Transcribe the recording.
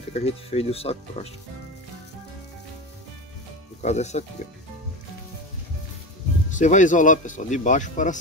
Que a gente fez do saco plástico. No caso essa aqui, ó. Você vai isolar, pessoal, de baixo para